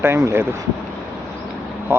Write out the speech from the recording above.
Time లేదు.